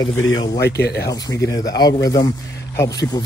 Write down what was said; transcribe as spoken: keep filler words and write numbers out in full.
The video, like it. It helps me get into the algorithm, helps people.